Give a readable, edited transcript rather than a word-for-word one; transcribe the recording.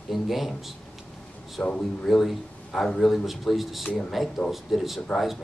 In games. So I really was pleased to see him make those. Did it surprise me?